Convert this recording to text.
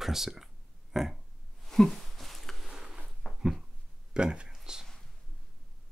Impressive, eh? Benefits.